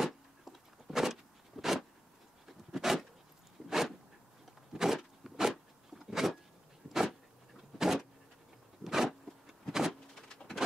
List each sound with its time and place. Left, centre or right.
0.0 s a sound: centre
7.8 s vehicle: centre
8.8 s zipper: centre
10.2 s bird: centre